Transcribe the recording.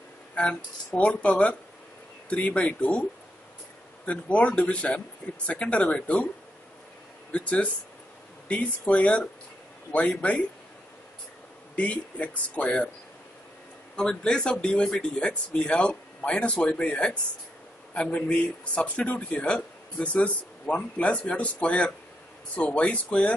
and whole power 3 by 2, then whole division its second derivative, which is d square y by dx square. Now in place of dy by dx we have minus y by x, and when we substitute here, this is 1 plus, we have to square, so y square.